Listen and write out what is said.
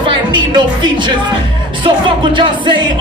I ain't need no features. So fuck what y'all say.